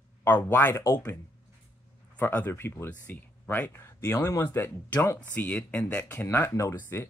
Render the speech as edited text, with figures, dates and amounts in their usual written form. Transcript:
are wide open for other people to see, right? The only ones that don't see it and that cannot notice it